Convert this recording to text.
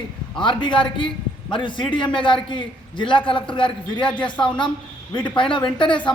RD గారికి మరియు CDMA గారికి, జిల్లా కలెక్టర్ గారికి ఫిర్యాదు చేస్తూ ఉన్నాం. వీటిపైన వెంటనే.